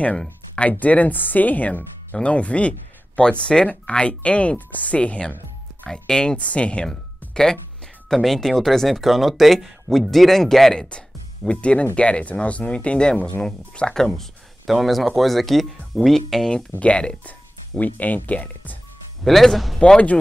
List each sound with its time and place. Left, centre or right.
0.6 s speech: left
2.2 s speech: left
5.9 s speech: centre
6.3 s speech: left
6.9 s music: centre
8.1 s speech: centre
10.7 s speech: centre
11.6 s speech: left; by 14.2 s centre
14.7 s speech: centre
16.8 s speech: left
17.7 s speech: left
19.2 s speech: centre